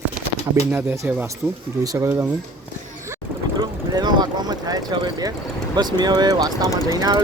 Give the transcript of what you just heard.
આ બેનના ત્યાં છે વાસ્તુ, જોઈ શકો છો તમે. મિત્રો, બેનો વાગવામાં થાય છે હવે 2. બસ મેં હવે વાસ્તામાં જઈને આવ્યો.